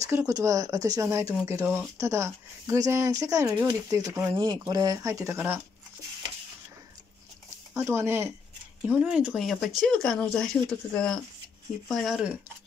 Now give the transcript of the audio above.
作ることは私はないと思うけど、ただ、偶然世界の料理っていうところにこれ入ってたから。あとはね、日本料理のところにやっぱり中華の材料とかがいっぱいある。